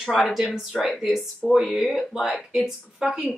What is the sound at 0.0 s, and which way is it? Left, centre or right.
A woman's voice, centre.